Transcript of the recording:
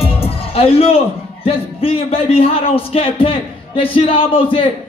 Hey, look, that's me and Baby Hot on Scat Pack. That shit almost at.